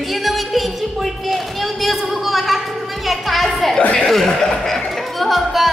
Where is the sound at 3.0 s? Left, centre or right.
Centre.